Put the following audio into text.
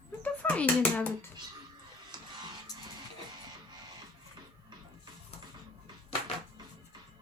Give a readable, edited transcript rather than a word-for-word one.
No to fajnie nawet.